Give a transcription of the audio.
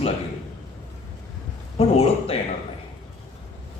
लागेल, पण ओळखता येणार नाही.